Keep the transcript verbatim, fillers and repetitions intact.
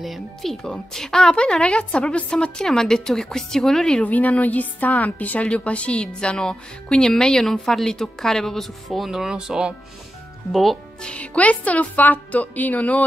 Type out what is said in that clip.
Figo. Ah, poi una ragazza proprio stamattina mi ha detto che questi colori rovinano gli stampi, cioè li opacizzano, quindi è meglio non farli toccare proprio sul fondo, non lo so. Boh. Questo l'ho fatto in onore